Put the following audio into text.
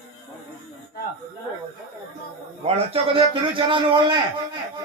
వాళ్ళు వచ్చే కొద్దిగా పిలువు జనాన్ని వాళ్ళనే.